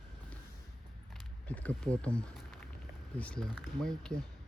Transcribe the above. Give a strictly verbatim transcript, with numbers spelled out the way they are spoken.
Під капотом після мийки.